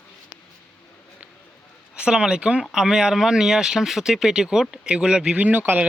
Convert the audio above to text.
আসসালামু আলাইকুম, আমি আরমান নিয়ে আসলাম সুতি পেটিকোট। এগুলোর বিভিন্ন কালার।